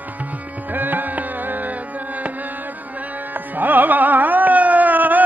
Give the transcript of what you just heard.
Sava.